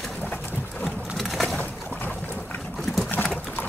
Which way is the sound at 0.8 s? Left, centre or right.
Centre.